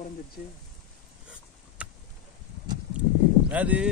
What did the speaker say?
அதாவது.